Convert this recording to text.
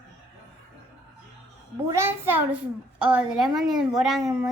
모란사우루스, 레몬이는 뭐랑.